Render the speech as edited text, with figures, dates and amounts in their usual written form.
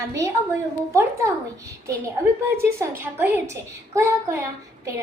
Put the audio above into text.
બે અવયવો પડતા હોય તેને અવિભાજ્ય સંખ્યા કહે છે. કયા કયા?